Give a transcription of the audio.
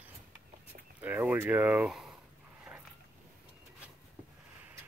There we go.